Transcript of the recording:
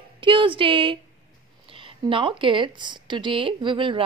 Tuesday. Now kids, today we will